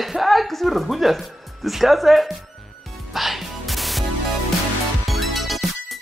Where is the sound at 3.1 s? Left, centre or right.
Centre.